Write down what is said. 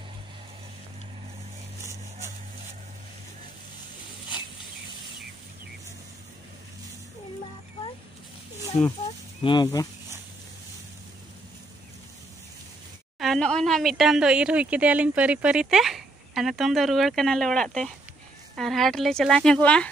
ᱦᱮᱸ, ᱵᱟᱵᱟ᱾ ᱟᱨ ᱱᱚᱜᱼᱚᱭ ᱱᱟᱦᱟᱜ ᱢᱤᱫᱴᱟᱝ ᱫᱚ ᱤᱨ ᱦᱩᱭ ᱠᱮᱫᱮᱭᱟᱞᱤᱧ ᱯᱟᱹᱨᱤ ᱯᱟᱹᱨᱤ ᱛᱮ᱾ ᱟᱨ ᱱᱤᱛᱚᱝ ᱫᱚ ᱨᱩᱣᱟᱹᱲ ᱠᱟᱱᱟᱞᱮ ᱚᱲᱟᱜ ᱛᱮ᱾ ᱟᱨ ᱦᱟᱴ ᱞᱮ ᱪᱟᱞᱟᱣ ᱧᱚᱜᱚᱜᱼᱟ᱾